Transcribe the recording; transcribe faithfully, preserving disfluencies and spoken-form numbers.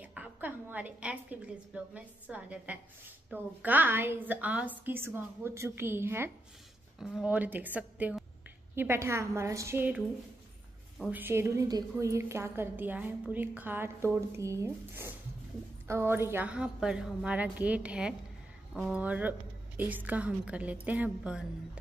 आपका हमारे एस के विलेज ब्लॉग में स्वागत है। तो गाइस आज की सुबह हो चुकी है और देख सकते हो ये बैठा है हमारा शेरू, और शेरू ने देखो ये क्या कर दिया है, पूरी खाट तोड़ दी है। और यहाँ पर हमारा गेट है और इसका हम कर लेते हैं बंद।